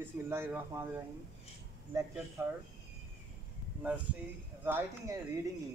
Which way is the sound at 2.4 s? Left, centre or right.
Centre.